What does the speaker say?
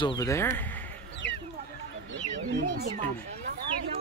Over there.